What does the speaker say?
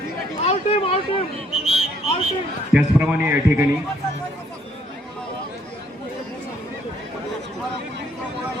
त्याचप्रमाणे या ठिकाणी.